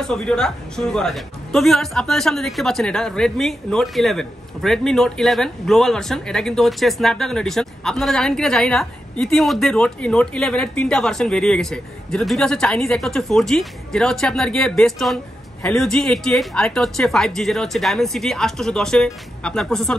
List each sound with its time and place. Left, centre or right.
0.0 s speech: centre